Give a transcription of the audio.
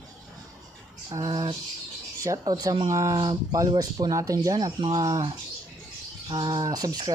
At shout out sa mga followers po natin dyan at mga subscribers.